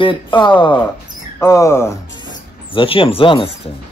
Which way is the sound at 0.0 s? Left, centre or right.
Centre.